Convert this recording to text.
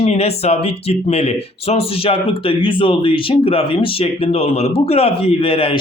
Yine sabit gitmeli. Son sıcaklık da 100 olduğu için grafiğimiz şeklinde olmalı. Bu grafiği veren